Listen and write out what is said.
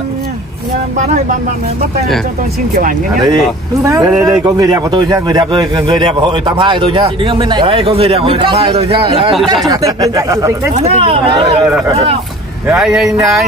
Bạn ơi, bạn bắt tay cho tôi xin kiểu ảnh nhé. Đây, đây, có người đẹp của tôi nhá, người đẹp của hội 82 tôi nhá. Đứng bên này. Đây, có người đẹp của hội 82 tôi nhá. Đứng cạnh chủ tịch, đứng cạnh chủ tịch đây. Anh.